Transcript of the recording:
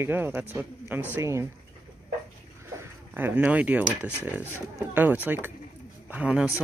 You go. That's what I'm seeing. I have no idea what this is. Oh, it's like, I don't know, some